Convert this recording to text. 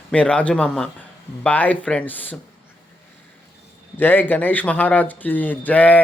మీ Rajumama. Bye friends. జై గణేష్ మహారాజ్కి జై.